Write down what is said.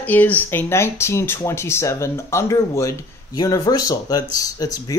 Is a 1927 Underwood Universal. It's beautiful.